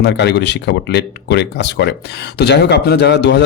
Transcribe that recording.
কারিগরি শিক্ষা board late করে কাজ করে। তো যাই হোক, আপনারা যারা 2000